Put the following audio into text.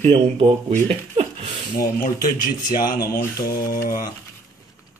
Vediamo un po' qui. Molto egiziano, molto.